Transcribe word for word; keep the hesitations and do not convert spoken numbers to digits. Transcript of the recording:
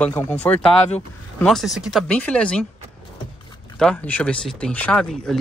Bancão confortável. Nossa, esse aqui tá bem filezinho. Tá? Deixa eu ver se tem chave ali.